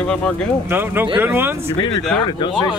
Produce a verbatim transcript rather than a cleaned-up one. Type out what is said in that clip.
Of them are good. No, no good ones? You're being recorded. Don't say.